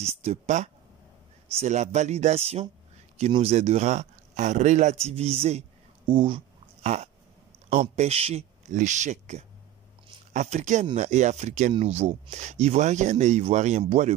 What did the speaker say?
N'existe pas, c'est la validation qui nous aidera à relativiser ou à empêcher l'échec. Africaine et Africains nouveaux, Ivoiriennes et Ivoiriens, bois de